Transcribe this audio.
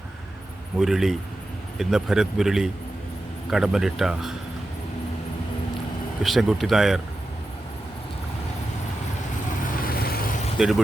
മുരളി എന്ന ഭരത് മുരളി കടമ്മനിട്ട, കൃഷ്ണൻകുട്ടി നായർ. നെടുമുടി.